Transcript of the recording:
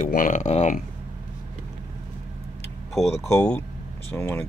Want to pull the code. So I want to